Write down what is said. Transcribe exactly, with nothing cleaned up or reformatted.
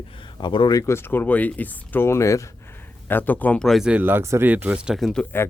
আবারও রিকোয়েস্ট করবো, এই স্টোনের এত কম প্রাইসে লাক্সারি এই ড্রেসটা কিন্তু এক।